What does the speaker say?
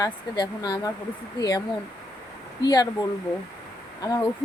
আজকে দেখো না আমার পরিস্থিতি এমন, কি আর বলবো। আমার অফিস।